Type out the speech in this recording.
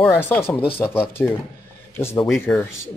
I still have some of this stuff left too. This is the weaker